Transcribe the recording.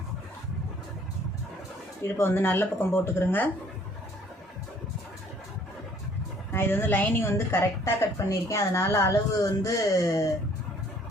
இடுப்பை வந்து நல்ல பக்கம் போட்டுக்கிறேங்க. நான் இது வந்து லைனிங் வந்து கரெக்டாக கட் பண்ணியிருக்கேன். அதனால் அளவு வந்து.